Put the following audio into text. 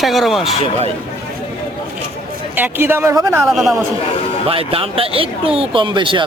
11 মাস। ভাই। একই দামের হবে না আলাদা দাম আছে? ভাই, দামটা একটু কম বেশি।